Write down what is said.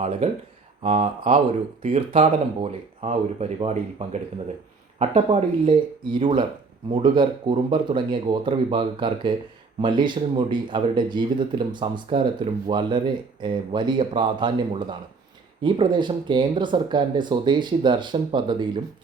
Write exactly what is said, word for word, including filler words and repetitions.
ആളുകൾ ആ ആ ഒരു തീർത്ഥാടനം പോലെ ആ ഒരു പരിപാടിയിൽ പങ്കെടുക്കുന്നത്. അട്ടപ്പാടിയിലെ ഇരുളർ, മുടുകർ, കുറുമ്പർ തുടങ്ങിയ ഗോത്രവിഭാഗക്കാർക്ക് മല്ലീശ്വരൻ മുടി അവരുടെ ജീവിതത്തിലും സംസ്കാരത്തിലും വളരെ വലിയ പ്രാധാന്യമുള്ളതാണ്. ഈ പ്രദേശം കേന്ദ്ര സർക്കാരിന്റെ സ്വദേശി ദർശൻ പദ്ധതിയിലും.